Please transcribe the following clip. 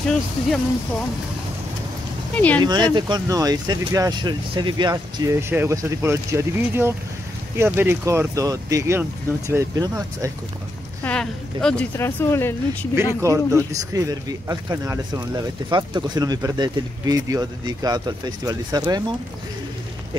Ce lo studiamo un po'. E niente. Rimanete con noi, se vi piace questa tipologia di video. Io vi ricordo di... Io non si vede più una mazza, ecco qua. Ecco. Oggi tra sole e luci di Vi ricordo di iscrivervi al canale se non l'avete fatto, così non vi perdete il video dedicato al Festival di Sanremo.